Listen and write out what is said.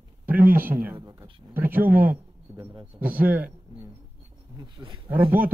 Приміщення. Причому з роботи.